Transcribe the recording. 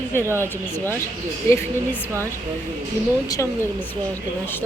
Biber ağacımız var. Defnemiz var. Limon çamlarımız var arkadaşlar.